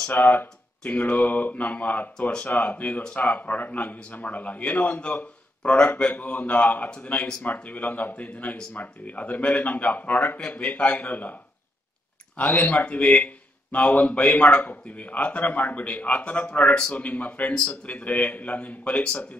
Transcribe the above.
ತಿಂಗಳು, ನಮ್ಮ 10 ವರ್ಷ, 15 ವರ್ಷ ಆ ಪ್ರಾಡಕ್ಟ್ ನಾವು ಯೂಸೇ ಮಾಡಲ್ಲ. ಏನೋ ಒಂದು ಪ್ರಾಡಕ್ಟ್ ಬೇಕು, ಒಂದು 10 ದಿನ ಯೂಸ್ ಮಾಡ್ತೀವಿ, ಇಲ್ಲ ಒಂದು 15 ದಿನ ಯೂಸ್ ಮಾಡ್ತೀವಿ. ಅದ್ರ ಮೇಲೆ ನಮ್ಗೆ ಆ ಪ್ರಾಡಕ್ಟೇ ಬೇಕಾಗಿರಲ್ಲ. ಹಾಗೇನ್ ಮಾಡ್ತೀವಿ, ನಾವು ಒಂದು ಬೈ ಮಾಡಕ್ ಹೋಗ್ತೀವಿ. ಆ ತರ ಮಾಡ್ಬಿಡಿ. ಆ ತರ ಪ್ರಾಡಕ್ಟ್ಸ್ ನಿಮ್ಮ ಫ್ರೆಂಡ್ಸ್ ಹತ್ರ ಇದ್ರೆ, ಇಲ್ಲ ನಿಮ್ಮ ಕೊಲೀಗ್ಸ್ ಹತ್ರ.